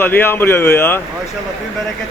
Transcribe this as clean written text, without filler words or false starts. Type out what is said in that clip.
Ne yağmur yağıyor ya? Maşallah büyük bereket.